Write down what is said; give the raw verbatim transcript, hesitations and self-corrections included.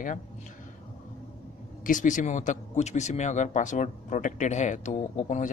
किस पीसी में होता, कुछ पीसी में अगर पासवर्ड प्रोटेक्टेड है तो ओपन हो जाएगा।